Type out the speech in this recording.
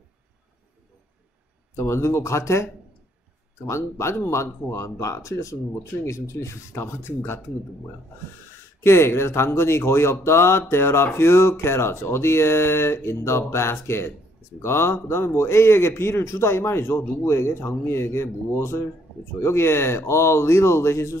다 맞는 것 같아? 맞으면 맞고, 안, 틀렸으면 뭐 틀린 게 있으면 틀리면 다 맞은 것 같은 것도 뭐야. 오케이. 그래서 당근이 거의 없다. There are few carrots. 어디에? In the basket. 됐습니까? 그 다음에 뭐 A에게 B를 주다 이 말이죠. 누구에게? 장미에게 무엇을? 그렇죠. 여기에 a little 대신 쓸